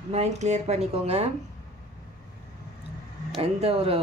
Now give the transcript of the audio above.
Mind clear பண்ணிக்கோங்க. எந்த ஒரு